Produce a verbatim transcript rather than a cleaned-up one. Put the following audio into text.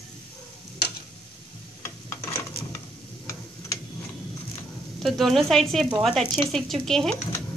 तो दोनों साइड से बहुत अच्छे सिक चुके हैं।